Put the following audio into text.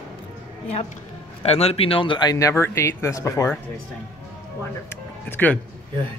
Yep. And let it be known that I never ate this before. Tasting. Wonderful. It's good. Good.